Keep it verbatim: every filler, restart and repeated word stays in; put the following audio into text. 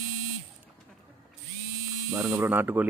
பாருங்க ப்ரோ, நாட்டுக்கோழி.